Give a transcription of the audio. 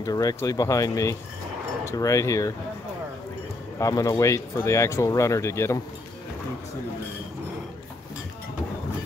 Directly behind me to right here. I'm going to wait for the actual runner to get them.